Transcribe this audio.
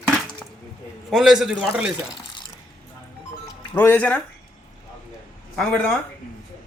ఫోన్లో వేసా చూడు, వాటర్లో వేసా బ్రో. వేసానా? సాంగ్ పెడదామా?